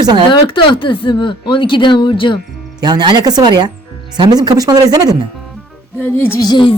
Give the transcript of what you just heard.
Sana ya. Dark tahtası mı? 12'den vuracağım. Ya ne alakası var ya? Sen bizim kapışmaları izlemedin mi? Ben hiçbir şey.